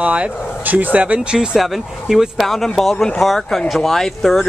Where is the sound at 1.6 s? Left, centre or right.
Centre.